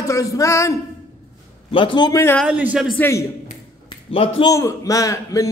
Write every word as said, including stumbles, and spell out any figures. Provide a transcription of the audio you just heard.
عثمان مطلوب منها أقل شمسية، مطلوب ما من.